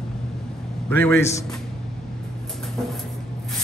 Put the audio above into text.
But anyways,